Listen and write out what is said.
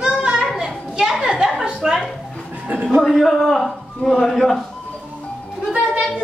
Ну ладно, я тогда пошла. Моя, моя. Ну тогда.